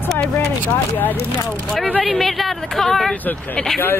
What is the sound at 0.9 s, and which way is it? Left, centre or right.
Speech, left.